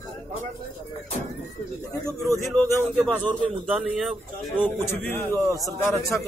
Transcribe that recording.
देखिए, जो विरोधी लोग हैं उनके पास और कोई मुद्दा नहीं है, वो कुछ भी सरकार अच्छा।